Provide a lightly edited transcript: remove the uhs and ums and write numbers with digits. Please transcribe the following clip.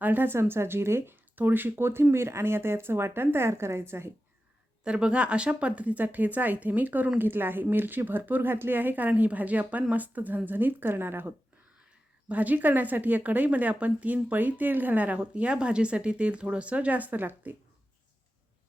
अर्धा चमचा जिरे, थोडीशी कोथिंबीर आणि आता याचं वाटण तयार करायचं आहे. तर बघा, अशा पद्धतीचा ठेचा इथे मी करून घेतला आहे. मिरची भरपूर घातली आहे कारण ही भाजी आपण मस्त झणझणीत करणार आहोत. भाजी करण्यासाठी या कढईमध्ये आपण 3 पळी तेल घालणार आहोत. या भाजीसाठी तेल थोडंसं जास्त लागते.